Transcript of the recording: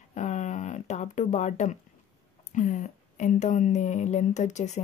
Top to bottom ఎంత ఉంది length వచ్చేసి.